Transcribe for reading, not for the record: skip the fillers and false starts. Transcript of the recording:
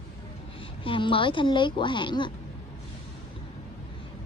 Hàng mới thanh lý của hãng ạ.